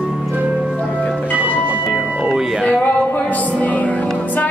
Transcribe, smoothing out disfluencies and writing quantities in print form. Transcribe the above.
Get that close up on Theo. Oh yeah. There are worse things.